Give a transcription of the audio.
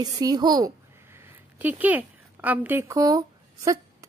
हो। ठीक है, अब देखो।